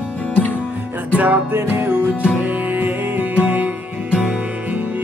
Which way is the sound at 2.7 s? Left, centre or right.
Right.